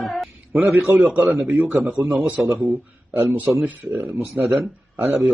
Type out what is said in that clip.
هنا في قوله وقال النبي كما قلنا وصله المصنف مسندا عن أبي.